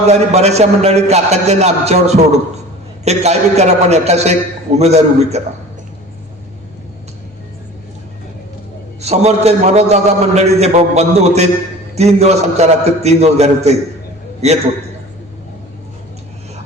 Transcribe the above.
जबाबदारी बऱ्याचशा मंडळी काकांच्या आमच्यावर सोडून, हे काय बी करा पण एकाच एक उमेदवारी उभी करा. समोरचे मनोजदादा मंडळी जे बंधू होते, 3 दिवस आमच्या रात्री 3 दिवस घरी होते, येत होते.